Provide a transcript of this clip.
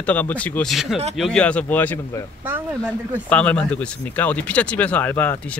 떡 안 붙이고 지금 여기 와서 뭐 하시는 거예요? 빵을 만들고 있습니다. 빵을 만들고 있습니까? 어디 피자집에서 알바 뛰시는?